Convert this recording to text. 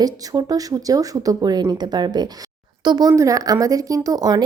ছোট সূচেও সুতো পরিয়ে নিতে পারবে। তো বন্ধুরা, আমাদের কিন্তু অনেক।